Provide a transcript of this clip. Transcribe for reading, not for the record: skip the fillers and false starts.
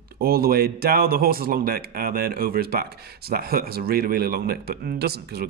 All the way down the horse's long neck and then over his back. So that hut has a really, really long neck, but it doesn't, because we're